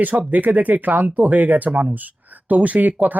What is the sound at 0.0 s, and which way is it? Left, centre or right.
Speech, right.